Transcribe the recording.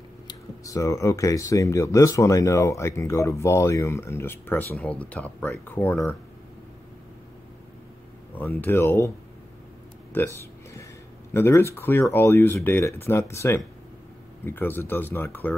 So, okay, same deal. This one I know I can go to volume and just press and hold the top right corner until this. Now there is clear all user data. It's not the same because it does not clear.